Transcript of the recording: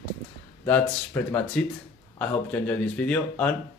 That's pretty much it. I hope you enjoyed this video and